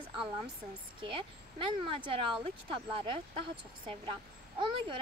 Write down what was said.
Anlamısınız ki, mən macəralı kitabları daha çox sevirəm. Ona görə.